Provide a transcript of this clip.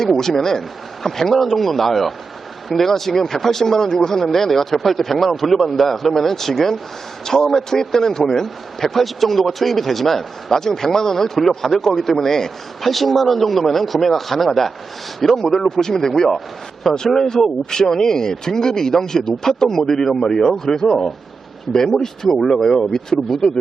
오시면은 한 100만 원 정도 나와요. 내가 지금 180만 원 주고 샀는데 내가 되팔 때 100만 원 돌려받는다 그러면은 지금 처음에 투입되는 돈은 180 정도가 투입이 되지만 나중에 100만 원을 돌려받을 거기 때문에 80만 원 정도면은 구매가 가능하다. 이런 모델로 보시면 되고요. 자, 실내에서 옵션이 등급이 이 당시에 높았던 모델이란 말이에요. 그래서 메모리 시트가 올라가요. 밑으로 무드등.